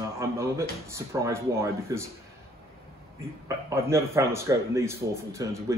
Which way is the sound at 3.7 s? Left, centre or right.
Centre.